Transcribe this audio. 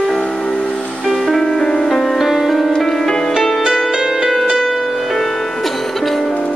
(no speech)